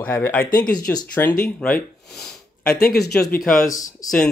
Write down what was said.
Have it. I think it's just trendy, right? I think it's just because